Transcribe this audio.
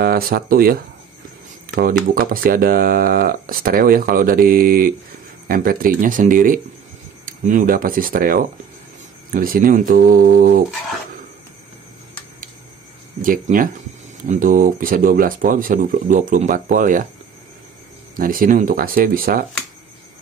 Satu ya. Kalau dibuka pasti ada stereo ya. Kalau dari MP3 nya sendiri ini udah pasti stereo. Nah, di sini untuk jacknya untuk bisa 12 volt, bisa 24 volt ya. Nah, di sini untuk AC bisa.